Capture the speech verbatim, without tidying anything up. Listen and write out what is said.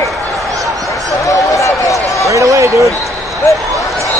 Right away, dude.